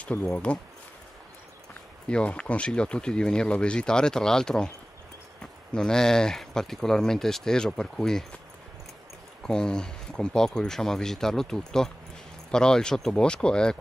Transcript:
Luogo. Io consiglio a tutti di venirlo a visitare, tra l'altro non è particolarmente esteso, per cui con poco riusciamo a visitarlo tutto, però il sottobosco è